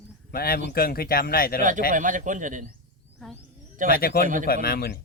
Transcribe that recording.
มาอ้ายบุญเกิงคือจำได้ตลอด เจ้าจุข่อยมาจากคนเฉยเด่น มาจากคนคือข่อยมามื้อนี้